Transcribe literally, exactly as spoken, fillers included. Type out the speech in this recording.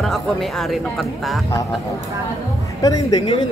Ako may-ari ng kanta. Ah, ah, ah. Pero hindi, ngayon.